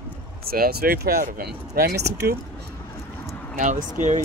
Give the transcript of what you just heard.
So I was very proud of him. Right, Mr. Coop? Now the scary